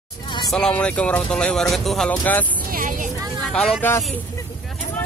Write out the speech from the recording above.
Assalamualaikum warahmatullahi wabarakatuh. Halo guys. Halo guys.